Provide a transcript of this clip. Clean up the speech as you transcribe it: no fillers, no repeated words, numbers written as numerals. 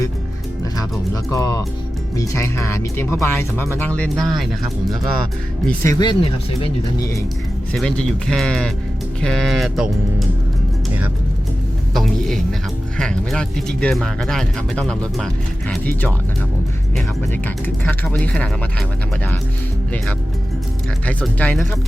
นะครับผมแล้วก็มีชายหาดมีเตียงผ้าใบสามารถมานั่งเล่นได้นะครับผมแล้วก็มีเซเว่นนะครับเซเว่นอยู่ด้านนี้เองเซเว่นจะอยู่แค่ตรง เนี่ยครับ ตรงนี้เองนะครับห่างไม่ได้จริงๆเดินมาก็ได้นะครับ ไม่ต้องนำรถมาหาที่จอดนะครับผมเนี่ยครับบรรยากาศคึกคักครับวันนี้ขนาดเรามาถ่ายวันธรรมดาเนี่ยครับ หากใครสนใจนะครับ